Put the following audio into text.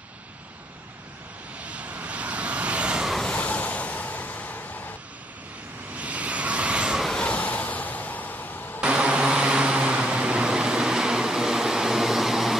(no speech)